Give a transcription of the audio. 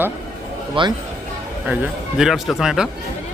সবাই এই যে জিরাট স্টেশন এটা।